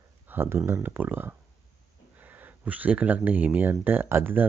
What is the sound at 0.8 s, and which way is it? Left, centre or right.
Speech, right.